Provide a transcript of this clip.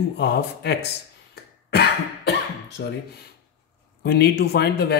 Of x. Sorry, we need to find the value.